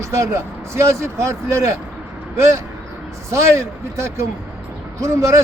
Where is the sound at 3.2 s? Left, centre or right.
Right.